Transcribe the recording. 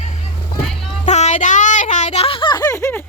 ถ่ายได้ ถ่ายได้